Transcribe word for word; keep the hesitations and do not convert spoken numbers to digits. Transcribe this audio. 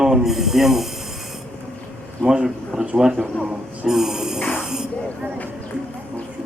Від диму. Може працювати в диму, сильному диму.